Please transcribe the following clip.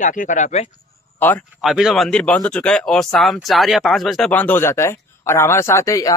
आंखें खराब है। और अभी तो मंदिर बंद हो चुका है और शाम 4 या 5 बजे तक बंद हो जाता है। और हमारे साथ है।